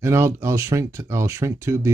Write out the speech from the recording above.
And I'll shrink tube these.